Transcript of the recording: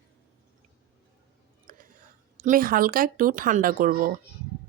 আমি হালকা একটু ঠান্ডা করব।